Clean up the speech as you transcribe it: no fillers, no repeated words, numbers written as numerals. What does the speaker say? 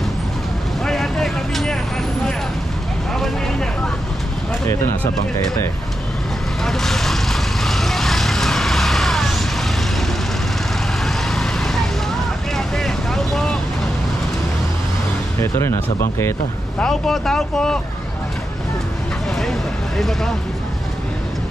Hoy ate, tabi niya, pasok niya. Bawal ngayon yan. Ito nasa bangketa eh. Ate, ate, tao po. Ito rin nasa bangketa. Tao po, tao po. Ay ba to?